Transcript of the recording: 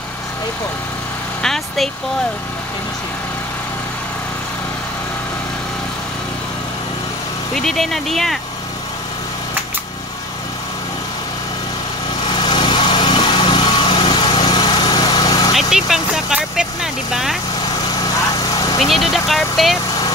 Staple. Ah, staple. Finishing. Pwede din na diya. I think pang sa carpet na, di ba? Ha? When you do the carpet.